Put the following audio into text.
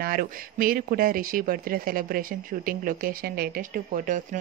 మీరు కూడా Rishi birthday celebration shooting location latest ఫొటోస్ను.